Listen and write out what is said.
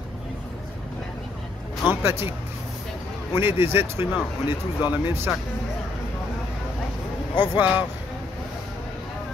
Empathique. On est des êtres humains, on est tous dans le même sac. Au revoir.